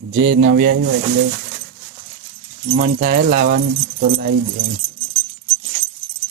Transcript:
જે નવી આવી હોય એટલે મન થાય લાવવાનું તો લાવી દે એમ.